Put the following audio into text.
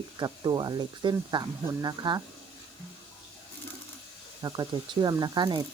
กับตัวเหล็กเส้น3 หุนนะคะ แล้วก็จะเชื่อมนะคะใน